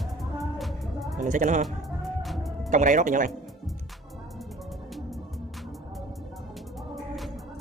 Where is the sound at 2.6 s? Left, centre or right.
Right.